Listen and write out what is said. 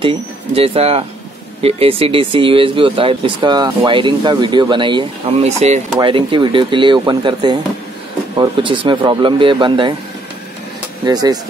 थी। जैसा ये AC DC USB होता है, इसका वायरिंग का वीडियो बनाइए। हम इसे वायरिंग की वीडियो के लिए ओपन करते हैं और कुछ इसमें प्रॉब्लम भी है, बंद है। जैसे इसके।